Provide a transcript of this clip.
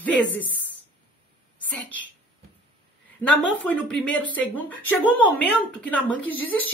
Vezes. 7. Naamã foi no primeiro, segundo. Chegou um momento que Naamã quis desistir.